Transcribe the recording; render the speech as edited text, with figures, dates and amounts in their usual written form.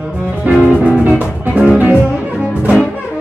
(no speech)